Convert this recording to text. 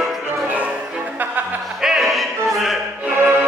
Et il nous aime.